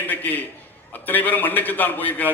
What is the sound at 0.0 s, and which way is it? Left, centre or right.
A man's voice, left.